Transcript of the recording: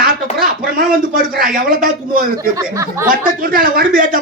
சாப்பிட்ட அப்புறம் அப்புறமா வந்து படுக்கிறான். எவ்வளவுதான் துண்ணுவாங்க தெரியல. ஒத்த துண்டால உடம்பு ஏத்த.